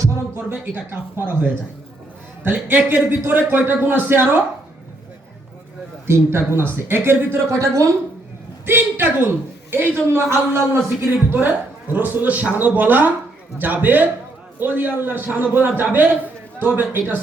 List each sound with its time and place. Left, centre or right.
0.3 s a man's voice: right
2.4 s a man's voice: right
6.1 s speech: right
8.6 s speech: right
11.3 s a man's voice: right